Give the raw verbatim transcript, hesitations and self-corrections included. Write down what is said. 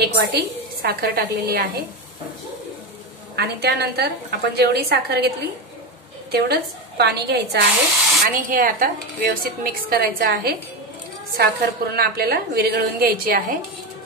एक वाटी साखर टाकलेली आहे आणि त्यानंतर आपण जेवढी साखर घेतली तेवढंच पाणी घ्यायचं आहे आणि हे आता व्यवस्थित मिक्स करायचं आहे. साखर पूर्ण आपल्याला विरघळून घ्यायची आहे.